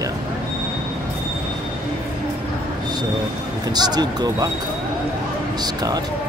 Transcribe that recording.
So you can still go back this card.